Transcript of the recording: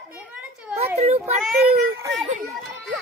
Patlu Patlu.